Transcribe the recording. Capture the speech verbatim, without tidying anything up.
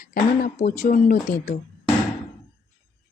কেননা প্রচণ্ড তেতো।